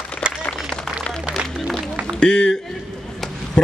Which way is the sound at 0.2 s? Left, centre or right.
Right.